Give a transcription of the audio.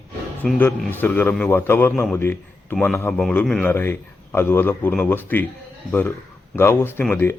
सुंदर निसर्गरम्य वातावरणामध्ये तुम्हाला हा बंगलो मिळणार आहे. आजूबाजूला पूर्ण वस्ती भर गाव वस्तीमध्ये.